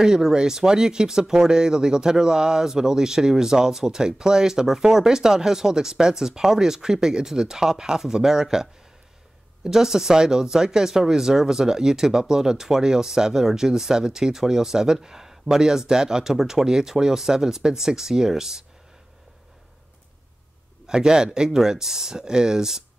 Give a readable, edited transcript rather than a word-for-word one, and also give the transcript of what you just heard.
Human race, why do you keep supporting the legal tender laws when only shitty results will take place? Number four, based on household expenses, poverty is creeping into the top half of America. And just a side note, Zeitgeist Federal Reserve was a YouTube upload on 2007 or June the 17th, 2007. Money as Debt, October 28th, 2007. It's been 6 years. Again, ignorance is